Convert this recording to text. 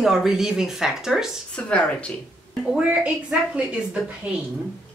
Or relieving factors? Severity. Where exactly is the pain?